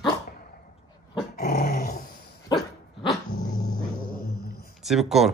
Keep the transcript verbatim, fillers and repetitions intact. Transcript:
سيب الكورة.